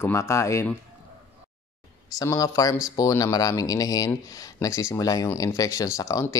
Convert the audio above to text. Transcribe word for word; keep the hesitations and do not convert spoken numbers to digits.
Kumakain. Sa mga farms po na maraming inahin, nagsisimula yung infection sa kaunti.